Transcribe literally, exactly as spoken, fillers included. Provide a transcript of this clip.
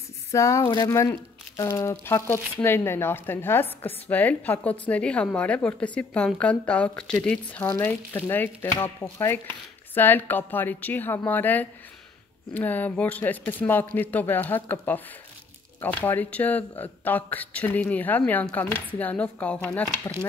Սա ուրեմն փակոցներն են արդեն, հա, սկսվել, փակոցների համար է, որպեսզի բանկան տաք ջրից հանեք, դնեք, տեղափոխեք։ Սա էլ կափարիչի համար է, որ այսպես մագնիտով է, հա, կպավ։ Կափարիչը տաք չլինի, հա, միանգամից սրանով կարողանաք բռնել։